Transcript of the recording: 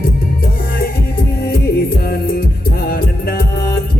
ใจพี่สั่นถ้านานๆ